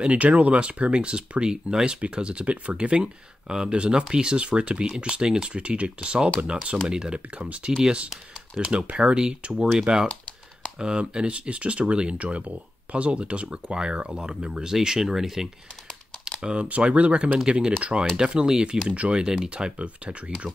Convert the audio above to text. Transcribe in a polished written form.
And in general, the Master Pyraminx is pretty nice because it's a bit forgiving. There's enough pieces for it to be interesting and strategic to solve, but not so many that it becomes tedious. There's no parity to worry about. And it's just a really enjoyable puzzle that doesn't require a lot of memorization or anything. So I really recommend giving it a try. And definitely if you've enjoyed any type of tetrahedral